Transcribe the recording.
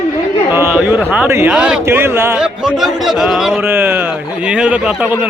ಇವ್ರ ಹಾಡು ಯಾರು ಕೇಳಿಲ್ಲ, ಅವ್ರು ಏನು ಹೇಳ್ಬೇಕು ಅರ್ಥ ಆಗೋಲ್ಲ.